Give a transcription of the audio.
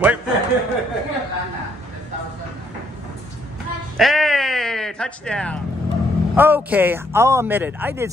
Wait. Hey, touchdown. Okay, I'll admit it. I did